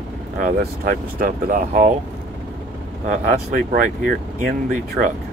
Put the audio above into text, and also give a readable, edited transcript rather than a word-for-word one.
That's the type of stuff that I haul. I sleep right here in the truck.